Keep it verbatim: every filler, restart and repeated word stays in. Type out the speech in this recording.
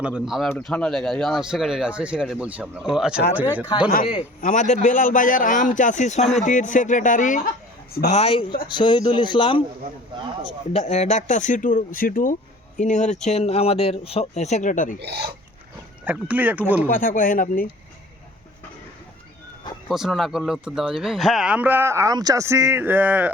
জানাবেন। আমার একটু ঠান্ডা লেগে আছে, আমার সেক্রেটারি আছে, সেক্রেটারি বলছি আপনাকে। ও আচ্ছা, ঠিক আছে, ধন্যবাদ। আমাদের বেলাল বাজার আম চাষি সমিতির সেক্রেটারি ভাই শহীদুল ইসলাম, ডা- ডাক্তার সিটু সিটু ইনি হচ্ছেন আমাদের সেক্রেটারি। প্লিজ একটু বলুন। কথা কহেন আপনি। প্রশ্ন না করলে উত্তর দেওয়া যাবে? হ্যাঁ, আমরা আম চাষি। আহ,